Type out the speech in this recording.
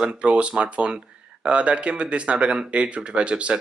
Pro smartphone that came with the Snapdragon 855 chipset.